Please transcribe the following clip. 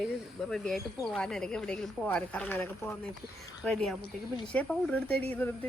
റെഡിയായിട്ട് പോകാൻ അല്ലെങ്കിൽ എവിടെയെങ്കിലും പോകാൻ കറങ്ങാനൊക്കെ പോകാൻ നേരത്ത് റെഡി ആകുമ്പോഴത്തേക്ക് മനുഷ്യ പൗഡർ എടുത്ത് അടിയുന്നത്.